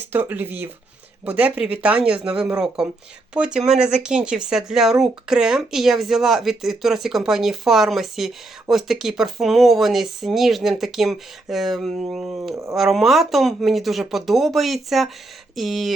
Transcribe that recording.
Місто Львів. Буде привітання з Новим роком. Потім в мене закінчився для рук крем, і я взяла від турецької компанії Farmasi ось такий парфумований з ніжним таким ароматом. Мені дуже подобається. І